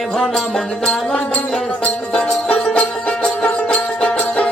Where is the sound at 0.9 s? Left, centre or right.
Left.